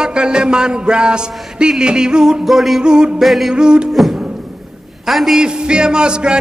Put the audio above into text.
Lemon grass, the lily root, gully root, belly root, and the famous.